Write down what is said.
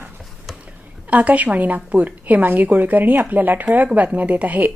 आकाशवाणी नागपूर. हेमांगी कुलकर्णी आपल्याला ठळक बातम्या देत आहे.